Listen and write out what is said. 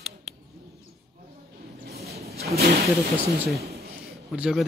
इसको देख के तो कसम से और जगह।